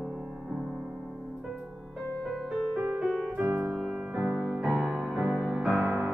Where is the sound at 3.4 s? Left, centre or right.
Right.